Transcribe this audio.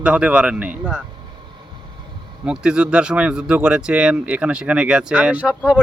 হতে পারেননি? না। মুক্তিযোদ্ধার সময় যুদ্ধ করেছেন, এখানে সেখানে গেছেন। আমি সব খবর।